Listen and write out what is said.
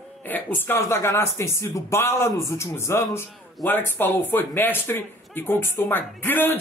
Os carros da Ganassi têm sido bala nos últimos anos. O Alex Palou foi mestre e conquistou uma grande